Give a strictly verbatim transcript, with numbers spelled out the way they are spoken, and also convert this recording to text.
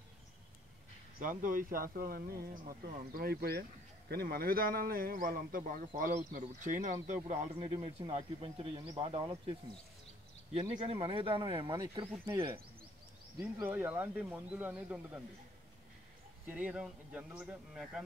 దాంతో ఈ శాస్త్రాలన్నీ మొత్తం అంతమైపోయాయి. కానీ మన విధానాల్ని వాళ్ళంతా బాగా ఫాలో అవుతున్నారు. ఇప్పుడు చైనా అంతా ఇప్పుడు alternative medicine, acupuncture ఇవన్నీ బాగా డెవలప్ చేసింది. ఇవన్నీ కానీ మన విధానమే, మన ఇక్కడ పుట్టినయే. దీంట్లో ఎలాంటి మందులు అనేది ఉండదండి. శరీరం జనరల్గా మెకానిక్.